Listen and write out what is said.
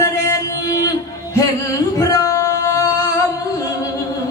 เด็น เห็นพร้อม